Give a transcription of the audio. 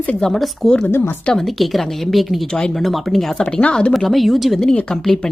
எக்ஸாமோட score வந்து மஸ்ட்டாக வந்து கேட்குறாங்க. எம்பிஏக்கு நீங்கள் ஜாயின் பண்ணணும் அப்படின்னு நீங்கள் ஆசைப்பட்டீங்கன்னா. அது மட்டும் இல்லாமல் யூஜி வந்து நீங்கள் கம்ப்ளீட் பண்ணி.